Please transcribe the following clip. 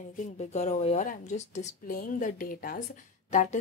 Anything bigger over here. I'm just displaying the data. That is.